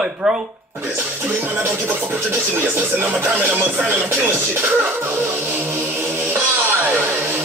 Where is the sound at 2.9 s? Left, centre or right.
Right.